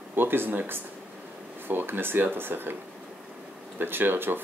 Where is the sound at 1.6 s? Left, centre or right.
Right.